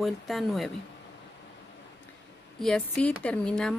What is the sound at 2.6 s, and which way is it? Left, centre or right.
Speech, centre.